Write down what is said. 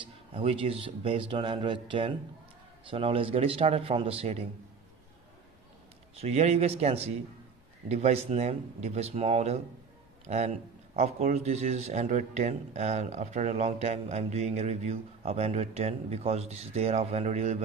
which is based on Android 10. So now let's get started from the setting. So here you guys can see device name, device model, and of course this is Android 10, and after a long time I'm doing a review of Android 10 because this is the era of Android 11.